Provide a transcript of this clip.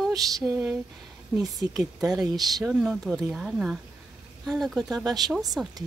Nisikitara ishono Doriana. Alagotava.